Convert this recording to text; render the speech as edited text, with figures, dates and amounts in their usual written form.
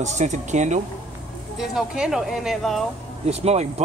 A scented candle. There's no candle in it though. It smells like.